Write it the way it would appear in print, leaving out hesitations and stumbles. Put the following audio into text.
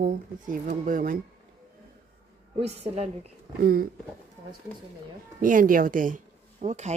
สีเบิ่งเบอร์มัน Oui, c'est celle-là, Luc. อืม Ça reste une seule d'ailleurs. มีอันเดียวแต่โอ้ขาย